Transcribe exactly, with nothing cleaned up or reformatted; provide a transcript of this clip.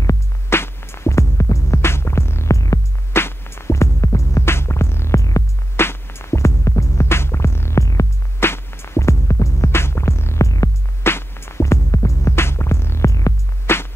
(no speech)